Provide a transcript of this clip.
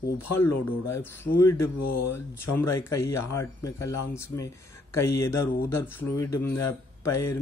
Overload हो रहा है, फ्लूइड जम रहा है कहीं हार्ट में, कहीं लंग्स में, कहीं इधर उधर फ्लूइड पैर।